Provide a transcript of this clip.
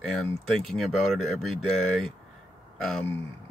and thinking about it every day.